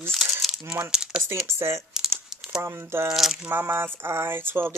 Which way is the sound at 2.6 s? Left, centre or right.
Right.